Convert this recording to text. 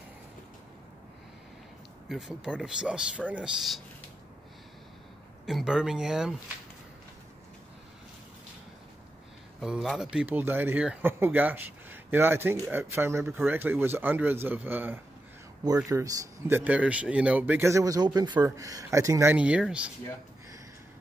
Beautiful part of Sloss Furnace in Birmingham. A lot of people died here. Oh gosh. You know, I think if I remember correctly, it was hundreds of workers that perished, you know, because it was open for, I think, 90 years. Yeah.